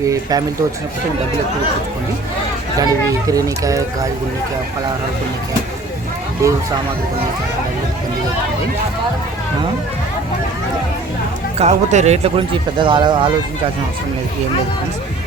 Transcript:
ఫ్యామిలీతో వచ్చినప్పుడు కొంచెం డబ్బులు ఎక్కువ తెచ్చుకోండి. ఇట్లాంటివి తిరగనీక, గాజు కొన్నిక, పలహారాలు కొన్నిక, దేవుని సామాగ్రి కొన్నిక డబ్బులు దండిగా అవుతుంది. కాకపోతే రేట్ల గురించి పెద్దగా ఆలోచించాల్సిన అవసరం లేదు, ఏం లేదు ఫ్రెండ్స్.